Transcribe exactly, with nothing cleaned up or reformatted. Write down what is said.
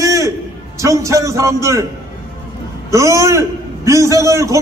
정치하는 사람들 늘 민생을 고.